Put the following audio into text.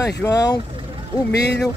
João, o milho.